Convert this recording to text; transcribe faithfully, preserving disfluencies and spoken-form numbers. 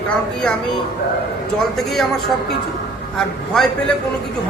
কারণ কি, আমি জল থেকেই আমার সব কিছু, আর ভয় পেলে কোনো কিছু।